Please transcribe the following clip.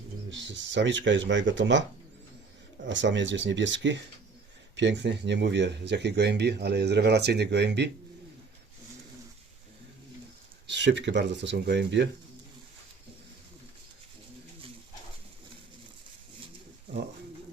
Samiczka jest małego Toma, a samiec jest niebieski. Piękny, nie mówię z jakiej gołębi, ale jest rewelacyjny gołębi. Szybkie bardzo to są gołębie. O.